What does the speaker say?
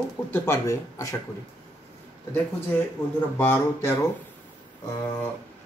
করতে পারবে আশা করি। দেখো যে বন্ধুরা 12, 13।